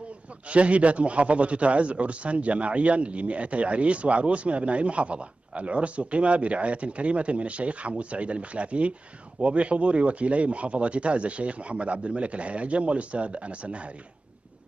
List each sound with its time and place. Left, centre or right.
0.5 s a man's voice: right